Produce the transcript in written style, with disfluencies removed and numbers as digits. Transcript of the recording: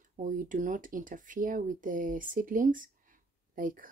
or you do not interfere with the seedlings, like.